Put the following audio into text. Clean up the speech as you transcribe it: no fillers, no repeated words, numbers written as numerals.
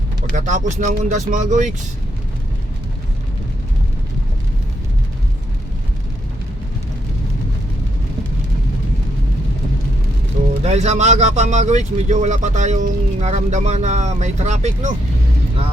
Pagkatapos ng undas mga gawiks. So dahil sa maaga pa mga gawiks, medyo wala pa tayong naramdaman na may traffic, no. Na